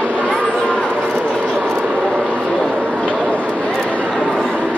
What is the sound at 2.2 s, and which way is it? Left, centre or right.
Vehicle, right.